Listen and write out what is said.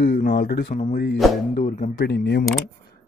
நான் ஆல்ரெடி சொன்ன மாதிரி இதில் எந்த ஒரு கம்பெனி நேமும்.